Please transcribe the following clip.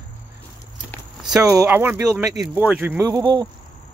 So I want to be able to make these boards removable.